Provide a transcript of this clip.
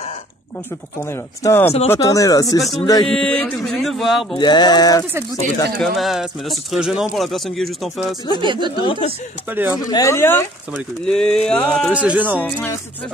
Comment je fais pour tourner là? Putain, on peut pas tourner là, c'est une blague. T'es obligé de le voir, bon. Yeah. Cette bouteille. On peut faire comme ça, mais là c'est très gênant pour la personne qui est juste en face. Il y a d'autres Doritos. C'est pas Léa. Eh Léa. Ça va les couilles. Léa. T'as vu, c'est gênant. Hein. Ouais, c'est très.